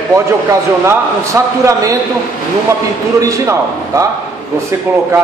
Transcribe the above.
Pode ocasionar um saturamento numa pintura original, tá? Você colocar